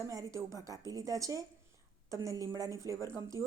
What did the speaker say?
મેં આ રીતે ઊભા કાપી લીધા છે. તમને લીમડાની ફ્લેવર ગમતી હોય.